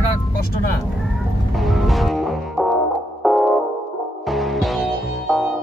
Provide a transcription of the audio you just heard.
কষ্ট না।